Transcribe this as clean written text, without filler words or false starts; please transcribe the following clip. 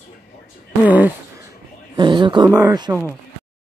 This is a commercial.